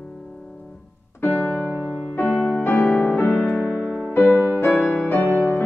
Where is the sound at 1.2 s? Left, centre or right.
Left.